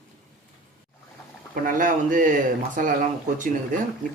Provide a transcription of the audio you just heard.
இப்போ நல்லா வந்து மசாலாலாம் கொச்சினுக்குது. இப்போ